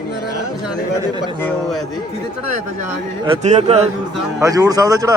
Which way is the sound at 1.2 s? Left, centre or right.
Centre.